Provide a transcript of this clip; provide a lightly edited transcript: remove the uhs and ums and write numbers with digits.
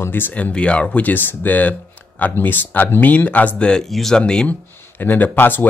On this NVR, which is the admin as the username, and then the password.